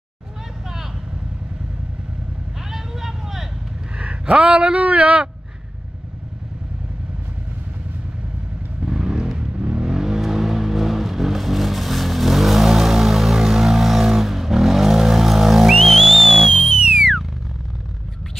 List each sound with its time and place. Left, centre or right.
2.7 s vehicle: centre
4.0 s speech: right
8.8 s vehicle: centre
16.4 s a sound: centre